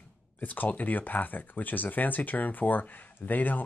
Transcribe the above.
It's called idiopathic, which is a fancy term for they don't